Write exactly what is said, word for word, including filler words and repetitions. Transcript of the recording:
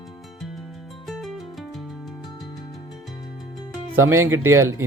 സമയം കിട്ടിയാൽ.